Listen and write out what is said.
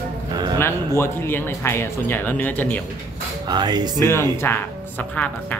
นั้นวัวที่เลี้ยงในไทยอ่ะส่วนใหญ่แล้วเนื้อจะเหนียว I see. เนื่องจากสภาพอากาศ